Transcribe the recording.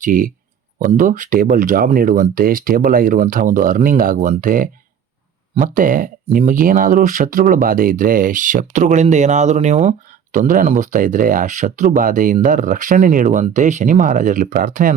ಒಂದು stable job ನೀಡುವಂತೆ, stable ಆಗಿರುವಂಥ ಒಂದು ಅರ್ನಿಂಗ್ ಆಗುವಂತೆ, ಮತ್ತು ನಿಮಗೇನಾದರೂ ಶತ್ರುಗಳ ಬಾಧೆ ಇದ್ದರೆ, ಶತ್ರುಗಳಿಂದ ಏನಾದರೂ ನೀವು ತೊಂದರೆ ಅನುಭವಿಸ್ತಾ ಇದ್ದರೆ ಆ ಶತ್ರು ಬಾಧೆಯಿಂದ ರಕ್ಷಣೆ ನೀಡುವಂತೆ ಶನಿ ಮಹಾರಾಜರಲ್ಲಿ ಪ್ರಾರ್ಥನೆ.